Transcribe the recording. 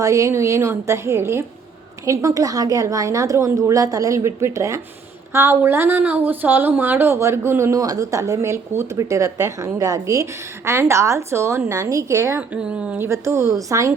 ಏನು ಏನು ಅಂತ ಹೇಳಿ. ಹೆಣ್ಮಕ್ಳು ಹಾಗೆ ಅಲ್ವಾ, ಏನಾದರೂ ಒಂದು ಹುಳ ತಲೇಲಿ ಬಿಟ್ಬಿಟ್ರೆ ಆ ಹುಳನ ನಾವು ಸಾಲ್ವ್ ಮಾಡೋವರೆಗೂ ಅದು ತಲೆ ಮೇಲೆ ಕೂತ್ಬಿಟ್ಟಿರತ್ತೆ. ಹಾಗಾಗಿ ಆ್ಯಂಡ್ ಆಲ್ಸೋ ನನಗೆ ಇವತ್ತು.